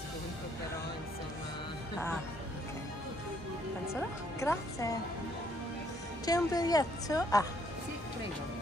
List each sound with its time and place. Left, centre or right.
3.8 s speech: centre
6.2 s a woman's voice: centre